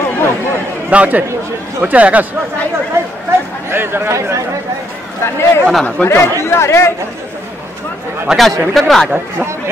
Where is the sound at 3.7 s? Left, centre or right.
Right.